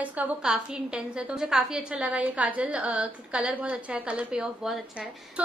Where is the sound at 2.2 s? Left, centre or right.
Right.